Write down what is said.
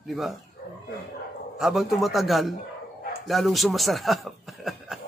Di ba? Habang tumatagal, lalong sumasarap.